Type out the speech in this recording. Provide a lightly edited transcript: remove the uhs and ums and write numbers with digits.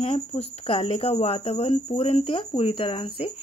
है पुस्तकालय का वातावरण पूर्णतया पूरी तरह से।